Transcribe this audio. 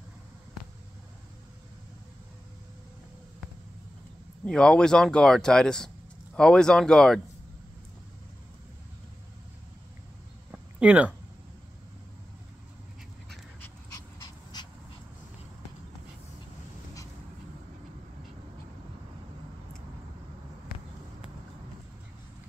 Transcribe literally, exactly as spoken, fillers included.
You're always on guard, Titus. Always on guard. You know.